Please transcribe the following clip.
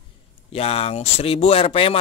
Yang 1000 RPM.